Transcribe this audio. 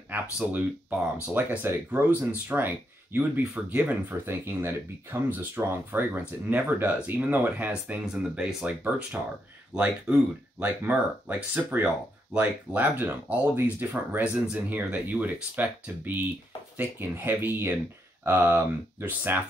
Absolute bomb. So like I said, it grows in strength. You would be forgiven for thinking that it becomes a strong fragrance. It never does, even though it has things in the base like birch tar, like oud, like myrrh, like cypriol, like labdanum, all of these different resins in here that you would expect to be thick and heavy, and there's saffron.